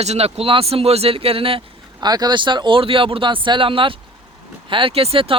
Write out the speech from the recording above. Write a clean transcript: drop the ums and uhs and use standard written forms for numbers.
Aracında kullansın bu özelliklerini. Arkadaşlar, Ordu'ya buradan selamlar. Herkese.